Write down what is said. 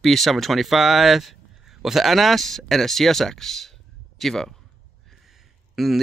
B725 with the NS and a CSX Gevo. And